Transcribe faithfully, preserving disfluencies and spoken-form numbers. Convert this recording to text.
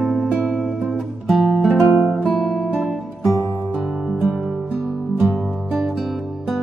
(no speech)